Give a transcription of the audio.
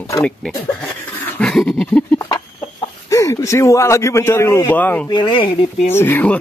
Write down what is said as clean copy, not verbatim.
Unik nih. Si Wa lagi mencari lubang. Dipilih, dipilih. Si Wa.